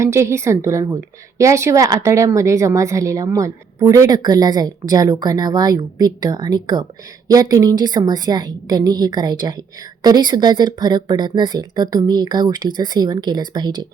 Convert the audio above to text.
यांचेही संतुलन होईल. याशिवाय आतड्यांमध्ये जमा झालेला मल पुढे ढकलला जाईल. ज्या लोकांना वायू, पित्त आणि कफ या तिन्हींची समस्या आहे त्यांनी हे करायचे आहे. तरीसुद्धा जर फरक पडत नसेल तर तुम्ही एका गोष्टीचं सेवन केलंच पाहिजे.